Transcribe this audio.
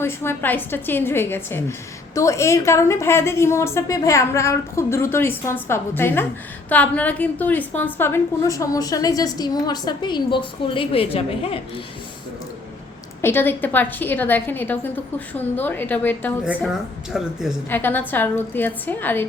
ওই সময় প্রাইসটা চেঞ্জ হয়ে গেছে। তো এর কারণে ভাইয়াদের ইমো হোয়াটসঅ্যাপে ভাই আমরা খুব দ্রুত রেসপন্স পাবো, তাই না? তো আপনারা কিন্তু রেসপন্স পাবেন, কোনো সমস্যা নেই, জাস্ট ইমো হোয়াটসঅ্যাপে ইনবক্স করলেই হয়ে যাবে। হ্যাঁ, এটা দেখতে পাচ্ছি, এটা দেখেন, এটাও কিন্তু খুব সুন্দর। এটা ওয়েটটা হচ্ছে 1 আনা 4 রতি আছে। 1 আনা 4 রতি আছে। আর।